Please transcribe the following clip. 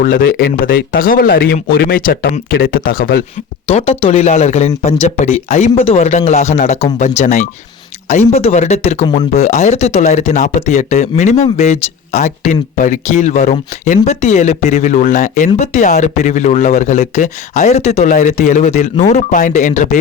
உள்ளது என்பதை தகவல் அறியும் உரிமை சட்டம் கிடைத்த தகவல். தோட்டத் தொழிலாளர்களின் பஞ்சப்படி 50 வருடங்களாக நடக்கும் வஞ்சனை. 50 வருடத்திற்கு முன்பு 1948 minimum wage actin கீழ் வரும் 87 பிரிவில் உள்ள 86 பிரிவில் உள்ளவர்களுக்கு 1970இல் 100 பாயிண்ட் என்ற.